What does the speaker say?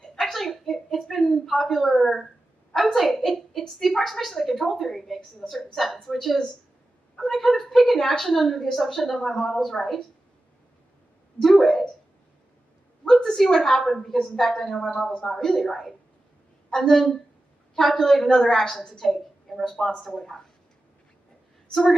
Actually, it's been popular. I would say it's the approximation that control theory makes in a certain sense, which is I'm going to kind of pick an action under the assumption that my model's right, do it, look to see what happened, because in fact I know my model's not really right, and then calculate another action to take in response to what happened. So we're